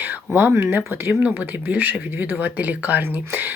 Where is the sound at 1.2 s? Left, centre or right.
Right.